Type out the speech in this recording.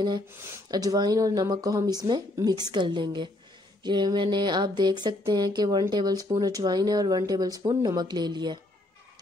अजवाइन और नमक को हम इसमें मिक्स कर लेंगे। ये मैंने, आप देख सकते हैं कि 1 टेबलस्पून अजवाइन है और 1 टेबलस्पून नमक ले लिया है।